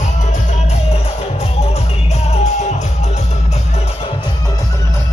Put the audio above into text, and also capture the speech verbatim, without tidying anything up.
భారతదేశపు పౌరుడిగా.